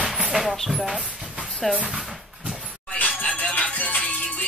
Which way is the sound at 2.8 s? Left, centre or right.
Left.